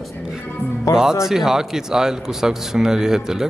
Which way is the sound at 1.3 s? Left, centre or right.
Centre.